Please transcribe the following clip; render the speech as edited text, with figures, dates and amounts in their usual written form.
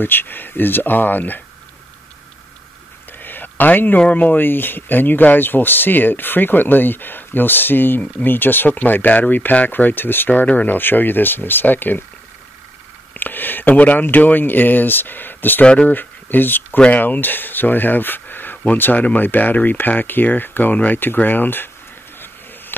Switch is on. I normally, and you guys will see it frequently, you'll see me just hook my battery pack right to the starter, and I'll show you this in a second. And what I'm doing is the starter is ground, so I have one side of my battery pack here going right to ground.